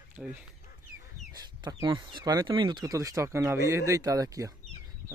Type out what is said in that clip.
Aí. Tá com uns 40 minutos que eu tô destocando ali e ele deitado aqui, ó.